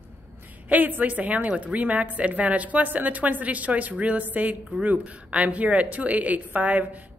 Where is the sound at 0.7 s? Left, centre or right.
Right.